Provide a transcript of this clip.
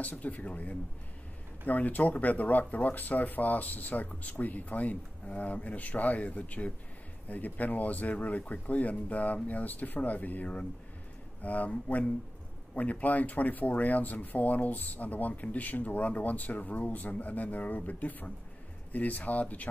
Massive difficulty. And you know, when you talk about the ruck, the ruck's so fast and so squeaky clean in Australia that you get penalised there really quickly, and you know, it's different over here. And when you're playing 24 rounds and finals under one conditions or under one set of rules, and then they're a little bit different, it is hard to change.